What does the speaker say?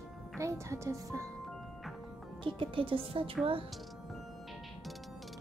아이, 잘 잤어. 깨끗해졌어? 좋아?